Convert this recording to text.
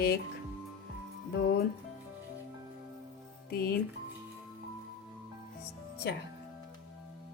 1, 2, 3, 4.